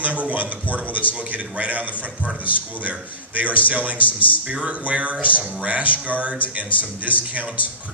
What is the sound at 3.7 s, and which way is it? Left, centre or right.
A man's voice, right.